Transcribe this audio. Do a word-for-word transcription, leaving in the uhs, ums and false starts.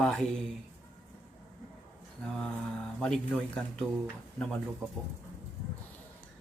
Bahi na maligno inkanto na malupa po.